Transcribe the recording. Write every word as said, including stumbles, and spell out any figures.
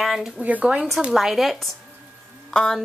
And we are going to light it on.